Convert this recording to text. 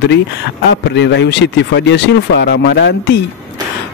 Putri, Aprilin Rahayu Siti Fadia Silva Ramadhanti.